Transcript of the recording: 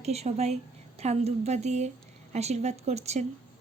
সবাই থানদুব্বা দিয়ে আশীর্বাদ করছেন।